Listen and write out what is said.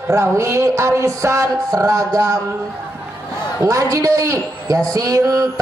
Rawi arisan seragam. Ngaji deui Yasin.